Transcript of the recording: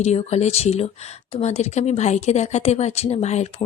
Video কলে ছিল। তোমাদেরকে আমি ভাইকে দেখাতে পারছি না, ভাইয়ের ফোন।